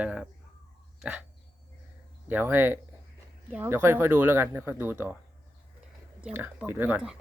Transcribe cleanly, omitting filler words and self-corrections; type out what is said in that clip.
นะครับ อ่ะ เดี๋ยวให้ เดี๋ยว เดี๋ยวค่อยดูแล้วกันค่อยดูต่อ เดี๋ยว อ่ะปิดไว้ก่อน